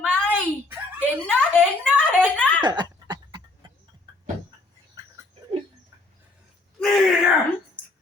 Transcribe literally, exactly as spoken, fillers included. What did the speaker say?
ไหมเห็นนะเห็นนะเห็นนะ นี่ไง